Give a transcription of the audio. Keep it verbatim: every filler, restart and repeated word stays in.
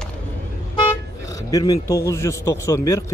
Бир миң тогуз жүз токсон бир.